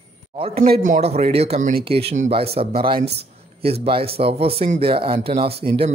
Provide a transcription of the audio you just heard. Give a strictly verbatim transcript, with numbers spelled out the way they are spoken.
Alternate mode of radio communication by submarines is by surfacing their antennas intermittently.